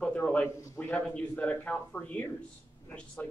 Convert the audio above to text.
But they were like, we haven't used that account for years. And it's just like,